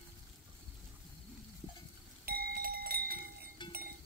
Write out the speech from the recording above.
(no speech)